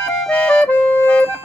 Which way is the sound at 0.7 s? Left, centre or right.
Left.